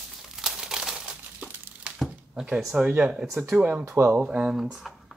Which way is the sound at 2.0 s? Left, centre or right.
Centre.